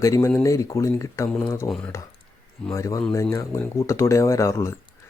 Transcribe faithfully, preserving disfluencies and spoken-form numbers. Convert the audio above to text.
കരിമീൻ തന്നെ എരിക്കൂൾ എനിക്ക് കിട്ടാൻ പോണെന്നാണ് തോന്നുന്നത് കേട്ടോ. ഇമാര് വന്നു കഴിഞ്ഞാൽ ഇങ്ങനെ കൂട്ടത്തോടെ ഞാൻ വരാറുള്ളത്.